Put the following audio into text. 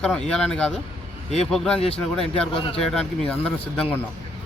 ఇవ్వాలని కాదు, ఏ ప్రోగ్రాం చేసినా కూడా ఎన్టీఆర్ కోసం చేయడానికి మేము అందరం సిద్ధంగా ఉన్నాం.